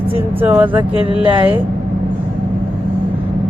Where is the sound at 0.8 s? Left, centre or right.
Centre.